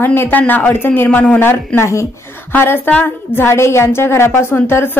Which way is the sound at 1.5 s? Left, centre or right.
Left.